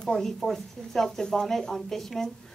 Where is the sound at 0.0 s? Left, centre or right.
Centre.